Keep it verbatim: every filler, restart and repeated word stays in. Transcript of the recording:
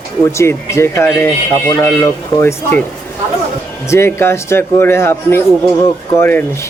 উচিত যেখানে আপনার লক্ষ্য স্থির। যে কাজটা করে আপনি উপভোগ করেন।